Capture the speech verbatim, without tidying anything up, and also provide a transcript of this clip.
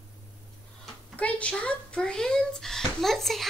Great job, friends. Let's say